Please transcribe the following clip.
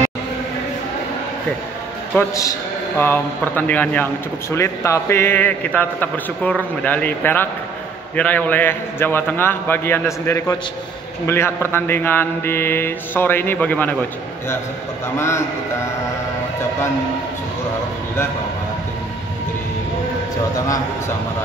Oke, Coach, pertandingan yang cukup sulit, tapi kita tetap bersyukur medali perak diraih oleh Jawa Tengah. Bagi Anda sendiri, Coach, melihat pertandingan di sore ini bagaimana, Coach? Ya, pertama kita ucapkan syukur alhamdulillah bahwa tim putri Jawa Tengah bisa meraih.